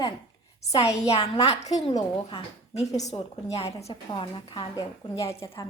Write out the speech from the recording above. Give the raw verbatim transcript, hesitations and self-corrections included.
ใส่อย่างละครึ่งโหลค่ะ นี่คือสูตรคุณยายทัชพรนะคะ เดี๋ยวคุณยายจะทำ